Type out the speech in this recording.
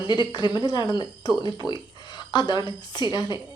വലിയൊരു ക്രിമിനലാണെന്ന് തോന്നിപ്പോയി. അതാണ് സിനാനെ.